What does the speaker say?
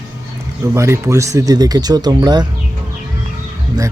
তো বাড়ির পরিস্থিতি দেখেছো তোমরা।